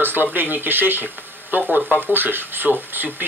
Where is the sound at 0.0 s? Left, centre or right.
Right.